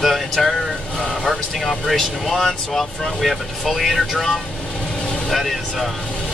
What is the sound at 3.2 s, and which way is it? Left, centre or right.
Speech, centre.